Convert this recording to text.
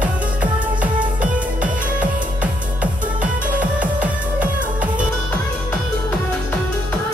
(no speech)